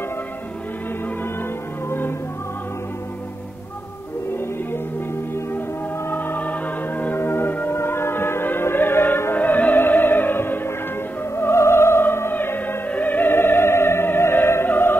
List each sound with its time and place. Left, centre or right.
1.9 s music: left
6.0 s music: left
7.2 s music: left
11.3 s opera: left